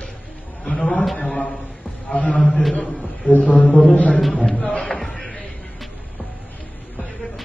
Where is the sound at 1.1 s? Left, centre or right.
Left.